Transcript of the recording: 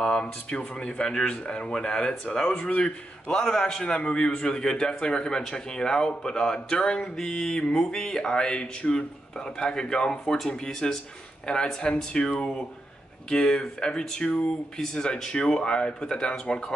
Just people from the Avengers and went at it. So that was really a lot of action in that movie. It was really good. Definitely recommend checking it out. But during the movie, I chewed about a pack of gum, 14 pieces, and I tend to give every 2 pieces I chew, I put that down as one